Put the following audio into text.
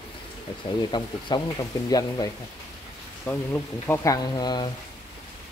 Thật sự trong cuộc sống, trong kinh doanh cũng vậy, có những lúc cũng khó khăn.